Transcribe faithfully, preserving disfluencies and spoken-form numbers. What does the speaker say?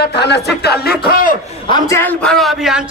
थाना सिकटा लिखो, हम जेल भरो अभियान।